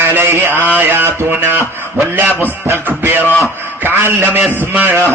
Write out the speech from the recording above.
അലൈഹി ആയാതുനാ വല്ലാ മുസ്തക്ബിറ കഅൻ ലം യസ്മഅഹാ.